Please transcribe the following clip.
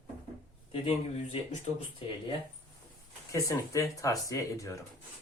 Dediğim gibi 179 TL'ye kesinlikle tavsiye ediyorum.